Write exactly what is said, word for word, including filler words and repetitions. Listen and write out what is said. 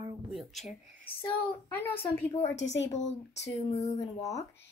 Wheelchair. So I know some people are disabled to move and walk.